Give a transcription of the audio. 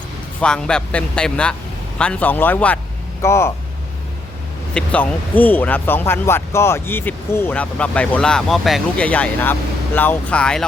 ฟังแบบเต็มๆนะ1,200 วัตต์ก็ 12 คู่นะครับ 2,000 วัตต์ก็ 20 คู่นะครับสำหรับไบโพล่าหม้อแปลงลูกใหญ่ๆนะครับ เราขายเรา